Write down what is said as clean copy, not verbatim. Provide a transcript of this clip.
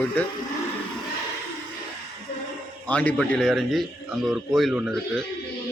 போயிட்டு ஆண்டிப்பட்டியில் இறங்கி அங்கே ஒரு கோயில் ஒன்று இருக்குது.